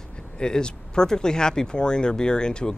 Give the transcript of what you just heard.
is perfectly happy pouring their beer into a